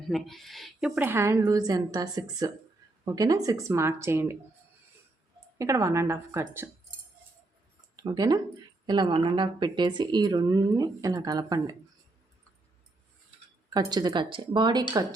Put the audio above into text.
ఇప్పుడు hand loose ఎంత? 6. ఓకేనా? 6 మార్క్ చేయండి. ఇక్కడ 1.5 ఖర్చు. ఓకేనా? ఇలా 1.5 పెట్టేసి ఈ రెండుని ఇలా కలపండి. ఖర్చుది ఖర్చు, బాడీ ఖర్చు.